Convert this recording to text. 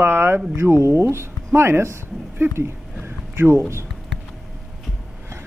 5 joules minus 50 joules.